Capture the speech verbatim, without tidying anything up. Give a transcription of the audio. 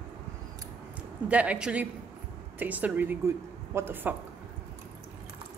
That actually tasted really good. What the fuck?